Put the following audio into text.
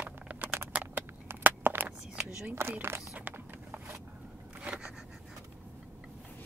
Se sujou inteiro de suco.